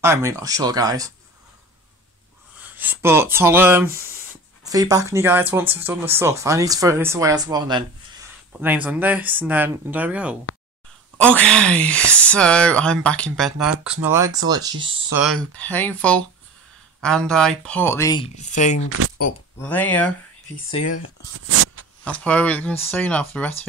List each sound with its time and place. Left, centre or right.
0.0 s speech: centre
2.8 s speech: centre
15.5 s speech: centre
18.9 s speech: right
19.6 s speech: centre
21.5 s a sound: right
22.0 s speech: centre